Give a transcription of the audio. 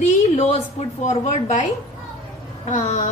Three laws put forward by